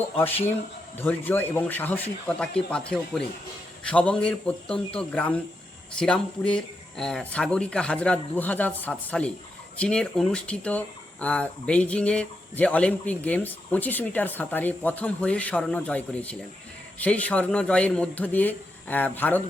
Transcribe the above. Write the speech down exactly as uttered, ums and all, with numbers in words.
অসীম ধৈর্য এবং সাহসিকতাকে পাথেয় করে সবংয়ের প্রত্যন্ত গ্রাম শ্রীরামপুরের আহ, সাগরিকা হাজরা দু হাজার সাত সালে চীনের অনুষ্ঠিত আহ, বেইজিংয়ের যে অলিম্পিক গেমস পঁচিশ মিটার সাঁতারে প্রথম হয়ে স্বর্ণ জয় করেছিলেন। সেই স্বর্ণ জয়ের মধ্য দিয়ে আহ, ভারত।